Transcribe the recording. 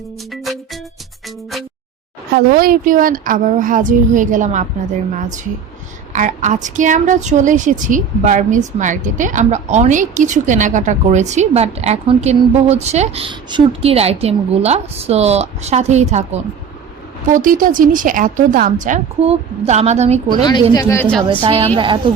Hello everyone, আবারও হাজির হয়ে গেলাম আপনাদের মাঝে। আর আজকে আমরা চলে এসেছি বার্মিজ মার্কেটে। আমরা অনেক কিছু কেনাকাটা করেছি, বাট এখন কিনবো হচ্ছে শুটকির আইটেমগুলা। সো সাথেই থাকুন। প্রতিটা জিনিসে এত দাম চায়, খুব দামাদামি করে দেন কিনতে হবে, তাই আমরা এত।